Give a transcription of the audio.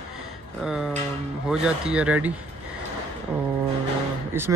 हो जाती है रेडी। और इसमें।